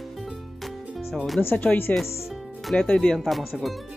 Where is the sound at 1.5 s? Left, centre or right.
Left.